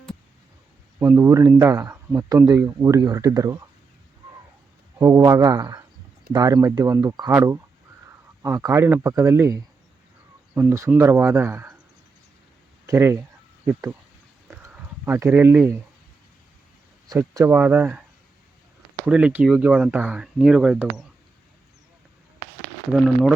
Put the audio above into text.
ಒಂದು ಊರಿನಿಂದ ಮತ್ತೊಂದು ಊರಿಗೆ ಹೊರಟಿದ್ದರು. ಹೋಗುವಾಗ ದಾರಿ ಮಧ್ಯೆ ಒಂದು ಕಾಡು. ಆ ಕಾಡಿನ ಪಕ್ಕದಲ್ಲಿ ಒಂದು ಸುಂದರವಾದ ಕೆರೆ ಇತ್ತು. ಆ ಕೆರೆಯಲ್ಲಿ ಸ್ವಚ್ಛವಾದ, ಕುಡಿಲಿಕ್ಕೆ ಯೋಗ್ಯವಾದಂತಹ ನೀರುಗಳಿದ್ದವು. ಅದನ್ನು ನೋಡ.